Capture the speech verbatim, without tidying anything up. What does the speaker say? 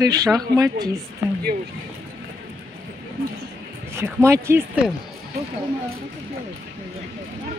Шахматисты. Шахматисты.